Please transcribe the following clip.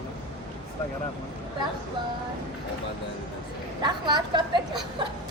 Sizlarga rahmat. Rahmat. Rahmat kattakon.